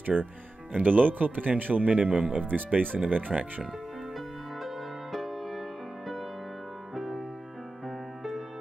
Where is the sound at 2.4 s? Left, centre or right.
Right.